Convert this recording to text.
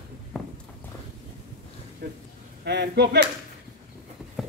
Good. And go play.